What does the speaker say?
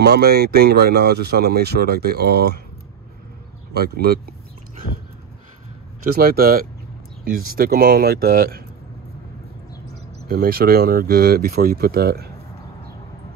My main thing right now is just trying to make sure like they all like look just like that. You stick them on like that and make sure they on there good before you put that.